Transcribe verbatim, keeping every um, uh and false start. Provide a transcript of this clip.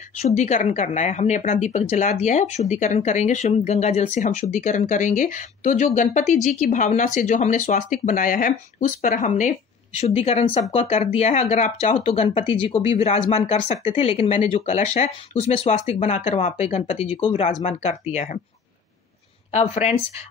शुद्धिकरण करना है। हमने अपना दीपक जला दिया है, अब शुद्धिकरण करेंगे। गंगा जल से हम शुद्धिकरण करेंगे। तो जो गणपति जी की भावना से जो हमने स्वास्तिक बनाया है उस पर हमने शुद्धिकरण सबका कर दिया है। अगर आप चाहो तो गणपति जी को भी विराजमान कर सकते थे, लेकिन मैंने जो कलश है उसमें स्वास्तिक बनाकर वहां पे गणपति जी को विराजमान कर दिया है। अब फ्रेंड्स,